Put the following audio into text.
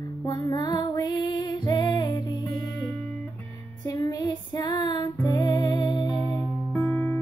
Ho anao irery tsy misy antenaina.